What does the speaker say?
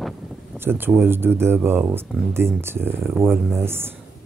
تنتواجدوا دابا وسط مدينة والماس.